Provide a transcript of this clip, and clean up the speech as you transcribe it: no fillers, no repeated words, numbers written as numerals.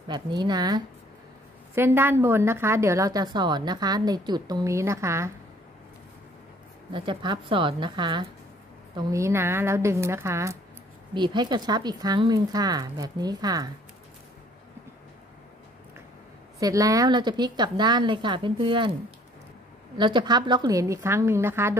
แบบนี้นะ เส้นด้านบนนะคะเดี๋ยวเราจะสอดนะคะในจุดตรงนี้นะคะ เราจะพับสอดนะคะ ตรงนี้นะแล้วดึงนะคะ บีบให้กระชับอีกครั้งหนึ่งค่ะแบบนี้ค่ะ เสร็จแล้วเราจะพลิกกลับด้านเลยค่ะเพื่อนๆเราจะพับล็อกเหรียญอีกครั้งหนึ่งนะคะ